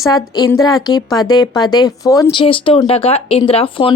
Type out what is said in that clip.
ప్రసాద్ ఇంద్రాకి పదే పదే ఫోన్ చేస్తూ ఉండగా ఇంద్ర ఫోన్